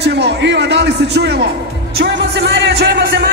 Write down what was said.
Iva, da li se čujemo? Čujemo se, Mario, čujemo se.